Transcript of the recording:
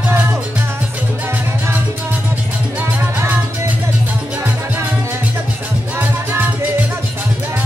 (no speech)